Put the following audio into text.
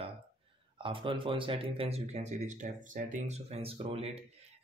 After on phone setting friends, you can see this tab settings. So friends, scroll it.